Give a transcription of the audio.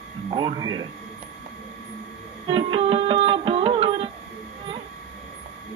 Good here.